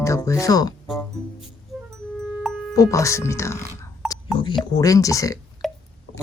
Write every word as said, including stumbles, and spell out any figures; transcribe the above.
다고 해서 뽑아왔습니다. 여기 오렌지색.